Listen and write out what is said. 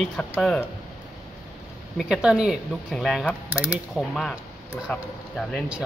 มีดคัตเตอร์ มีดคัตเตอร์นี่ดูแข็งแรงครับ ใบมีดคมมากนะครับอย่าเล่นเชื้อ